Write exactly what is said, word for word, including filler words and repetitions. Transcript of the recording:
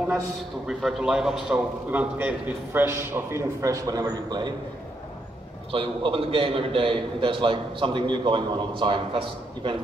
To refer to LiveOps, so we want the game to be fresh or feeling fresh whenever you play. So you open the game every day and there's like something new going on all the time. That's event.